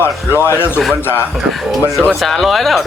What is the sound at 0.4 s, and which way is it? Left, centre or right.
Speech, left.